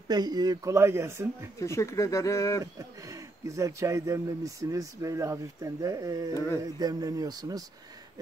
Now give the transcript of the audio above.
Bey, kolay gelsin. Teşekkür ederim. Güzel çay demlemişsiniz. Böyle hafiften de Evet. demleniyorsunuz.